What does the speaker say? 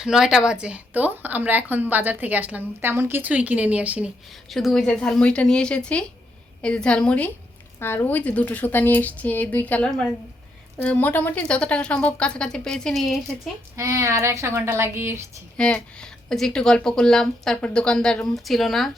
9টা বাজে, তো আমরা এখন বাজার থেকে আসলাম। তেমন কিছুই কিনে নিয়ে আসিনি, শুধু ওই যে ঝালমুড়িটা নিয়ে এসেছি, এই যে ঝালমুড়ি, আর ওই যে দুটো সুতা নিয়ে এসেছি, এই দুই কালার, মানে মোটামুটি যত টাকা সম্ভব কাছাকাছি পেয়েছি নিয়ে এসেছি। হ্যাঁ, আর 100 ঘন্টা লাগিয়ে এসেছি। হ্যাঁ, ওই যে একটু গল্প করলাম, তারপর দোকানদার ছিল না।